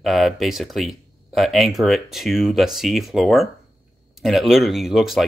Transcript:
basically anchor it to the sea floor. And it literally looks like